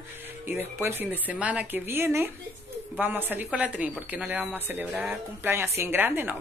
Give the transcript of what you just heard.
Y después el fin de semana que viene vamos a salir con la Trini, porque no le vamos a celebrar cumpleaños así en grande, no.